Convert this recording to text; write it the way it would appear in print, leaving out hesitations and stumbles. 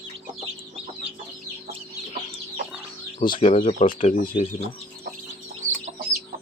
పూసుకెళ్ళైతే first తీసేసిన.